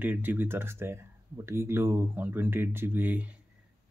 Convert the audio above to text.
8 GB ತರಿಸ್ದೆ, but ಈಗಲೂ 128 GB.